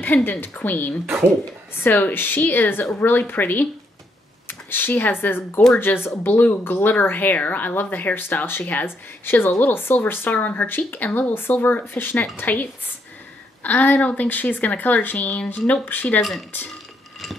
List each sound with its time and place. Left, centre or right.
0.0 s a woman's voice: left
16.2 s speech: centre